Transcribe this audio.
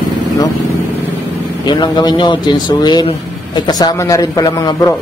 No? Yun lang gawin nyo, change oil. Ay kasama na rin pala mga bro.